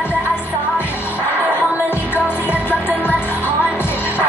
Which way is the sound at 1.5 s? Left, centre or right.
Left.